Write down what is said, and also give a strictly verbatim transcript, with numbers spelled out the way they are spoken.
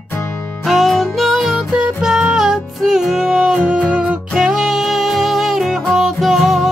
あの世で罰を受けるほど。